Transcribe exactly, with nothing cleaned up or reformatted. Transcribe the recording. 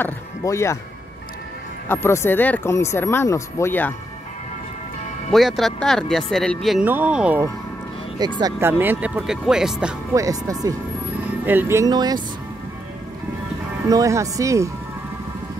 Voy a, a proceder con mis hermanos, voy a, voy a tratar de hacer el bien, no exactamente porque cuesta, cuesta, sí. El bien no es, no es así.